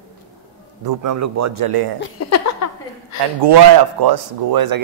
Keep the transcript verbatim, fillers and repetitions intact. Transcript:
धूप में हम लोग बहुत जले हैं। एंड गोवा है, of course Goa is.